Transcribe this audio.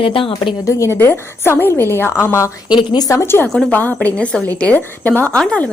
தான் அப்படிங்கிறது. எனது சமையல் வேலையா? ஆமா, இன்னைக்கு நீ சமைச்சி ஆகணும் வா அப்படின்னு சொல்லிட்டு நம்ம ஆண்டாள்.